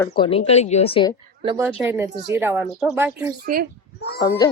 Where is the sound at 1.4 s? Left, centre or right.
Centre.